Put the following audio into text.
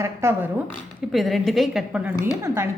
கரெக்டாக வரும். இப்போ இது ரெண்டு கை கட் பண்ணதையும் நான் தனி.